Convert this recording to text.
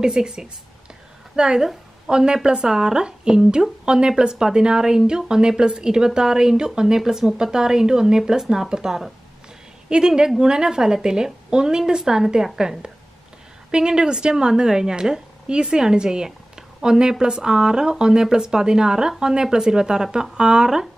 46 is. അതായത് 1 + 6 into 1 + 16 into 1 + 26 into 1 + 36 into 1 + 46. ഇതിന്റെ ഗുണനഫലത്തിലെ ഒന്നിന്റെ സ്ഥാനത്തെ അക്കം എന്ത്? അപ്പം ഇങ്ങനെ ഒരു ക്വസ്റ്റ്യൻ വന്നു കഴിഞ്ഞാൽ ഈസിയാണ് ചെയ്യാൻ. 1 + 6 1 + 16 1 + 26. അപ്പം 6.